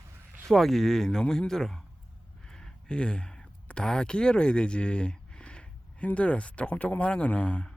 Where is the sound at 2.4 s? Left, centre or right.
Centre.